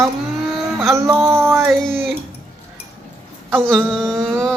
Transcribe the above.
อร่อย เอาเออ